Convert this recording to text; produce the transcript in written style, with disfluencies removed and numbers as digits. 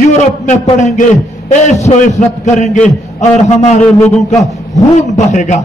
Europe में पढ़ेंगे, ऐशो इशरत करेंगे और हमारे लोगों का खून बहेगा।